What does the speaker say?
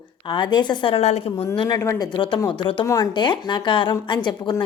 ఆదేశ సరళాలకి ముందున్నటువంటి ధృతము, ధృతము అంటే నకారం అని చెప్పుకున్నాం.